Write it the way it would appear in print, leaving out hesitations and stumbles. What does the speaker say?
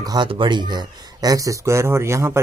घात बड़ी है, एक्स स्क्वायर, और यहाँ पर।